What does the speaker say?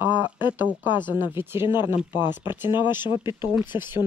Это указано в ветеринарном паспорте на вашего питомца. Все.